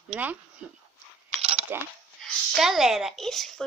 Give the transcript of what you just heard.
Né? Tá? Galera, esse foi